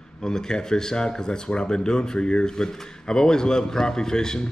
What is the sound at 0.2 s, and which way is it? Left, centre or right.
Speech, centre.